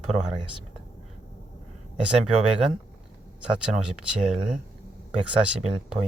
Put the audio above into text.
하락했습니다. S&P 500은 4057, 141.